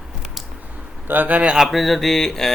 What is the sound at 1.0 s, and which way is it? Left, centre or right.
Speech, right.